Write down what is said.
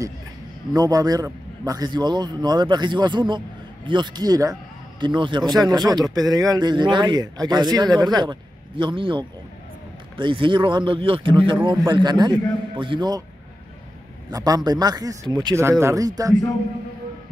No va a haber Majes Siguas 2, no va a haber Majes Siguas 1, Dios quiera que no se rompa. O sea, nosotros, Pedregal, no habría, hay que decirle la verdad. Dios mío, seguir rogando a Dios que no se rompa el canal, porque si no, la Pampa de Majes, Santa Rita.